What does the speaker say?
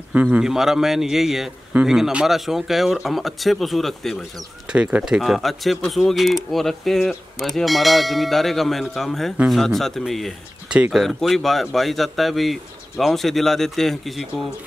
ये हमारा मेन यही है, लेकिन हमारा शौक है और हम अच्छे पशु रखते हैं भाई साहब। ठीक है, ठीक है। अच्छे पशुओं की वो रखते हैं। वैसे हमारा जमींदारे का मेन काम है, साथ साथ में ये है। ठीक है। अगर कोई भाई चाहता है भाई गांव से दिला देते हैं किसी को।